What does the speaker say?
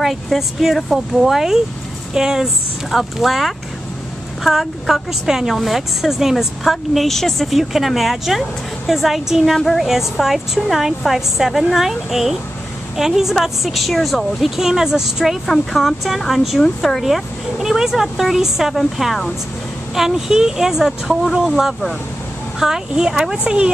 Right, this beautiful boy is a black pug Cocker Spaniel mix. His name is Pugnacious, if you can imagine. His ID number is 5295798, and he's about 6 years old. He came as a stray from Compton on June 30th, and he weighs about 37 pounds. And he is a total lover. I would say he